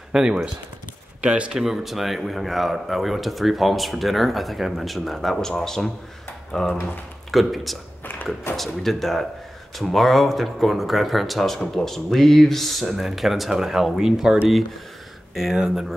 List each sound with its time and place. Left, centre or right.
0.1 s speech: centre
1.2 s speech: right
1.6 s a man's voice: centre
8.0 s a sound: left
8.5 s speech: centre